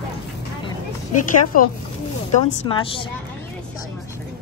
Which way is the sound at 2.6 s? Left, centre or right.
Centre.